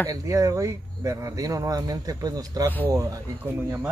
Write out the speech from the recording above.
El día de hoy, Bernardino nuevamente pues nos trajo aquí con doña.